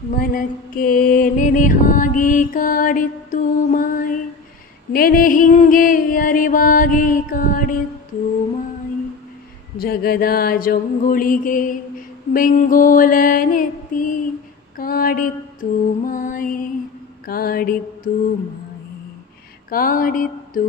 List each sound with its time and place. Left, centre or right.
0.2 s mantra: left
9.8 s mantra: left
19.7 s mantra: left